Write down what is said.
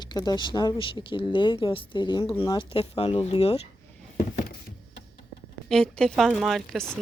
Arkadaşlar bu şekilde göstereyim. Bunlar Tefal oluyor. Evet, Tefal markasının.